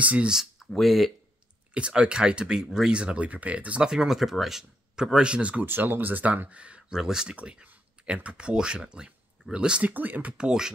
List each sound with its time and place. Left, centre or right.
0.0 s speech: right
0.3 s speech: centre
1.7 s speech: centre
3.9 s speech: centre
5.7 s speech: right
6.9 s speech: centre; by 10.3 s right
10.3 s speech: centre